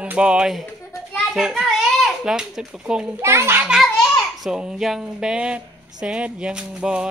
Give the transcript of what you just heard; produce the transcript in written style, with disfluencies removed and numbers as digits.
บอย เธอ รักเธอก็คงต้อง ส่งยังแบดแซดยังบอย.